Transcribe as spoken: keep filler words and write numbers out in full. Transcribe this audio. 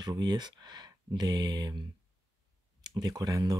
Rubíes de decorando.